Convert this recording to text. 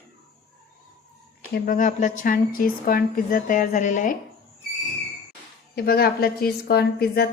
हे बघा, आपला छान cheese corn pizza तयार झालेला आहे. हे बघा, आपला cheese corn pizza.